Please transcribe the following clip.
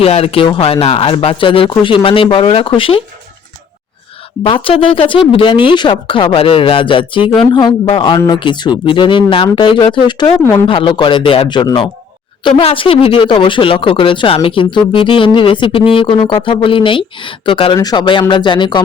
আর কেউ হয় না। আর বাচ্চাদের খুশি মানে বড়রা খুশি। বাচ্চাদের কাছে বিরিয়ানি সব খাবারের রাজা, চিকেন হোক বা অন্য কিছু, বিরিয়ানির নামটাই যথেষ্ট মন ভালো করে দেওয়ার জন্য। তোমরা আজকে ভিডিওতে অবশ্যই লক্ষ্য করেছো আমি কিন্তু বিরিয়ানি রেসিপি নিয়ে কোনো কথা বলি নাই, তো কারণ সবাই আমরা জানি কম।